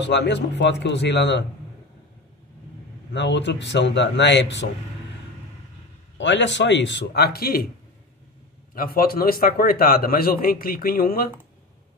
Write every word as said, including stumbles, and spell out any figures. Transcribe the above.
Lá, a mesma foto que eu usei lá na, na outra opção, da, na Epson. Olha só isso. Aqui, a foto não está cortada, mas eu venho e clico em uma.